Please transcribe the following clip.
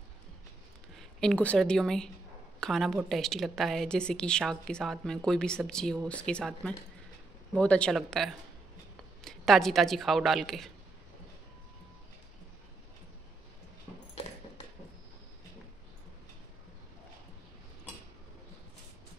इनको सर्दियों में खाना बहुत टेस्टी लगता है, जैसे कि साग के साथ में, कोई भी सब्जी हो उसके साथ में बहुत अच्छा लगता है। ताज़ी ताज़ी खाओ डाल के।